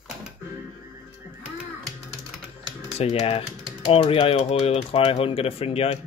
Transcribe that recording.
So yeah, oriau o hwyl yn chwarae hwn gyda ffrindiau.